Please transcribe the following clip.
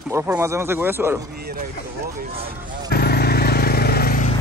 বৰফৰ মাজে মাজে গৈ আছো আৰু।